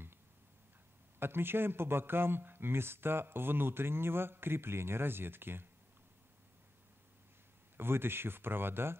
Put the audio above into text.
Отмечаем по бокам места внутреннего крепления розетки. Вытащив провода,